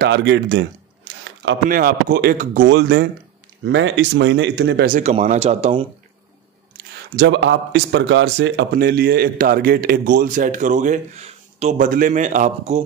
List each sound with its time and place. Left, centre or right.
0.0 s a sound: right
1.7 s speech: right
5.1 s speech: right
7.2 s speech: right